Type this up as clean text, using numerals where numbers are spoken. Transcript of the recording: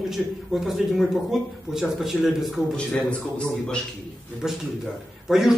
Случае, вот последний мой поход, вот сейчас по Челябинской области. Челябинской области и Башкирии. И Башкирии, да. По Южному.